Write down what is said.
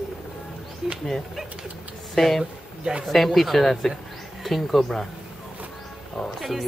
Yeah. Same picture as the king cobra. Oh, so.